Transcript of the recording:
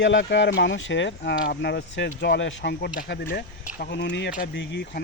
এলাকার মানুষের আপনার হচ্ছে জলের সংকট দেখা দিলে তখন উনি একটা দিঘি খনন।